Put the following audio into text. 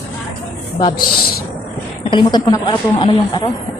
Babs. Nakalimutan ko na kung ano yung ano.